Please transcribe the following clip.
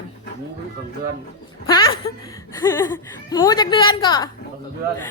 หมูเพิ่งเกิ่งเดือน ฮะ หมูจักเดือนก็ เกิ่งเดือน